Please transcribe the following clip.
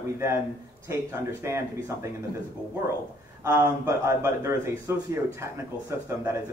We then take to understand to be something in the physical world. But there is a socio-technical system that is